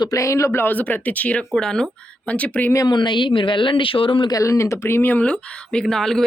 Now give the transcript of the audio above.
ప్లెయిన్లో blouse ప్రతి చీరకు కూడాను మంచి ప్రీమియం ఉన్నాయి. మీరు వెళ్ళండి, షోరూమ్లకు వెళ్ళండి, ఇంత ప్రీమియంలు మీకు 4000.